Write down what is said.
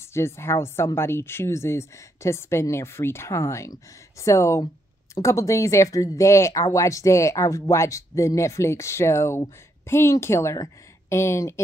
Just how somebody chooses to spend their free time. So a couple days after that, I watched the Netflix show Painkiller, and